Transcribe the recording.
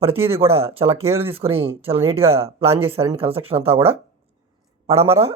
ప్రతిదీ కూడా చాలా కేర్ తీసుకుని చాలా నీట్గా ప్లాన్ చేశారండి కన్స్ట్రక్షన్ అంతా కూడా. పడమర